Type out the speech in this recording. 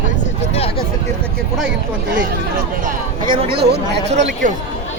ವೈಶಿಷ್ಟ್ಯತೆ ಅಗಸ್ತ್ಯ ತೀರ್ಥಕ್ಕೆ ಕೂಡ ಇತ್ತು ಅಂತೇಳಿ. ಹಾಗೆ ನೋಡಿ, ಇದು ನ್ಯಾಚುರಲ್ ಕೇವ್ಸ್.